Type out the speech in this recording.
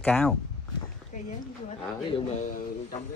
Cao. Ví dụ mà trong.